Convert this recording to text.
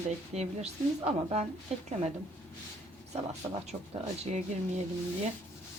Da ekleyebilirsiniz ama ben eklemedim. Sabah sabah çok da acıya girmeyelim diye.